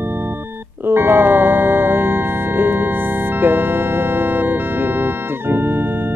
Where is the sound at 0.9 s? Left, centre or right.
Right.